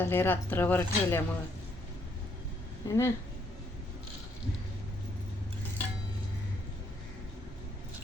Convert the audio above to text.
झाले रात्रभर ठेवल्यामुळं, है ना.